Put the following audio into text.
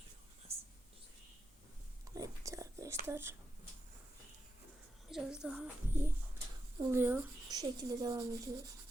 Evet arkadaşlar. Biraz daha iyi oluyor. Bu şekilde devam ediyor.